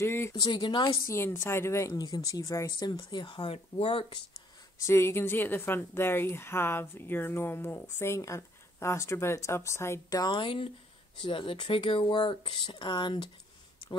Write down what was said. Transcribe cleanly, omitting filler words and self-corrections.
Do. So you can now see inside of it, and you can see very simply how it works. So you can see at the front there you have your normal thing, and the Astrobot's upside down so that the trigger works, and